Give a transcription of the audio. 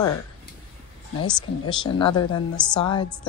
Nice condition other than the sides.